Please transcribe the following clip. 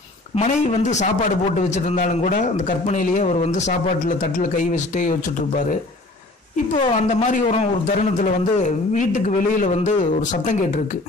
மனைவி வந்து சாப்பாடு போட்டு வச்சுட்டு இருந்தாலும் கூட அந்த கற்பனையிலேயே அவர் வந்து சாப்பாட்டில் தட்டில் கை வச்சுட்டே யோசிச்சுட்டு இருப்பார். இப்போ அந்த மாதிரி ஒரு தருணத்தில் வந்து வீட்டுக்கு வெளியில் வந்து ஒரு சத்தம் கேட்டிருக்கு.